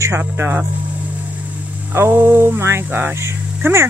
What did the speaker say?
Chopped off. Oh my gosh. Come here.